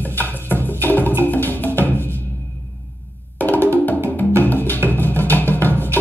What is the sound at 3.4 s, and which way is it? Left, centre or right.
Wood block, left.